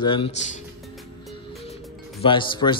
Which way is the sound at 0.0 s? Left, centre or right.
Centre.